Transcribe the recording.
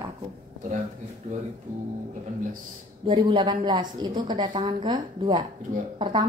Aku. Terakhir 2018. 2018 itu kedatangan kedua. Kedua. Pertama.